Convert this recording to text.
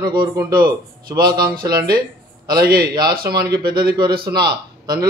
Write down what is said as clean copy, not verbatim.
కోరుకుంటూ శుభాకాంక్షలు అండి. అలాగే ఈ ఆశ్రమానికి పెద్దది కోరుస్తున్న తండ్రి.